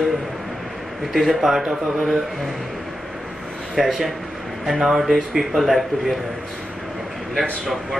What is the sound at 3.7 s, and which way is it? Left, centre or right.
Speech, centre.